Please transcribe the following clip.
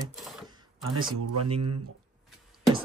Unless you're running.